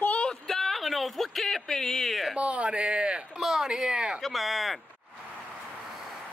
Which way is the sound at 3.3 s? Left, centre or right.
Centre.